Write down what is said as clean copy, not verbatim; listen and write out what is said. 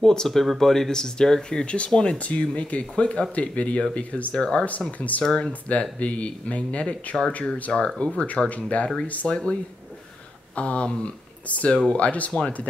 What's up everybody, this is Derek here. Just wanted to make a quick update video because there are some concerns that the magnetic chargers are overcharging batteries slightly. So I just wanted to